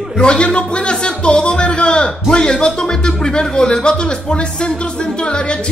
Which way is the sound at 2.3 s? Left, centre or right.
Left.